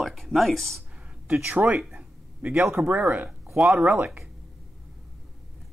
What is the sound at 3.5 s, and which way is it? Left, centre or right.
Speech, centre.